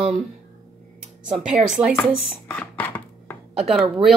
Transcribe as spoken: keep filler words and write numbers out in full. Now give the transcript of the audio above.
Um, some pear slices. I got a real